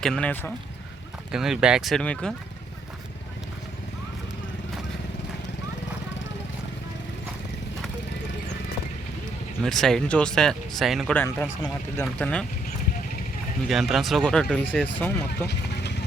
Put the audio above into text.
కిందనే వేసాం. కింద బ్యాక్ సైడ్ మీకు మీరు సైడ్ చూస్తే సైడ్ కూడా ఎంట్రన్స్ అనమాట. ఇది అంతానే మీకు ఎంట్రన్స్లో కూడా డ్రిల్స్ వేస్తాం మొత్తం.